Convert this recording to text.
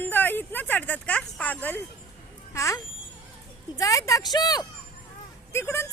इथनं चढतात का पागल? हा, जाय दक्षू तिकडून.